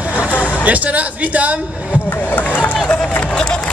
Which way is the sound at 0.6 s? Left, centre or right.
Right.